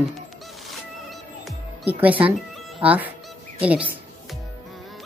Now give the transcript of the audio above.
Equation of ellipse.